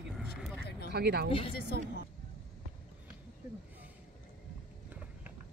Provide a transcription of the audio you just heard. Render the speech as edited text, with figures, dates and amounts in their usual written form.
각이 나오나?